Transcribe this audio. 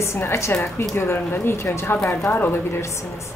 Açarak videolarımdan ilk önce haberdar olabilirsiniz.